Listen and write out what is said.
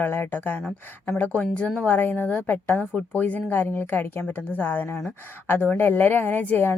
കേട്ടോ. കാരണം നമ്മുടെ കൊഞ്ചെന്ന് പറയുന്നത് പെട്ടെന്ന് ഫുഡ് പോയ്സൺ കാര്യങ്ങളൊക്കെ അടിക്കാൻ പറ്റുന്ന സാധനമാണ്. അതുകൊണ്ട് എല്ലാവരും അങ്ങനെ ചെയ്യാണ്.